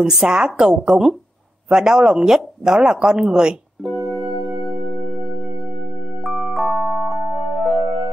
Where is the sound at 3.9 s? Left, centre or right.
Right.